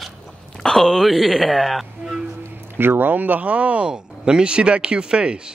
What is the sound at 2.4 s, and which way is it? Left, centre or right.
Speech, right.